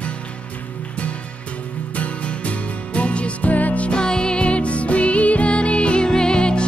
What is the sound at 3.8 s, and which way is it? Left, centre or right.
Music, left.